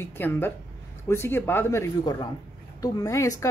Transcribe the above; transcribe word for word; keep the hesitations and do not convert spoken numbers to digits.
Week के अंदर, उसी के बाद मैं रिव्यू कर रहा हूँ। तो मैं इसका।